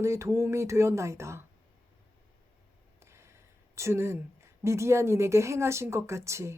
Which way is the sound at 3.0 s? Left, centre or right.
Right.